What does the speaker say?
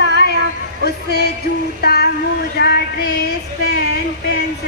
आया, उससे जूता, मोजा, dress, pen, pencil.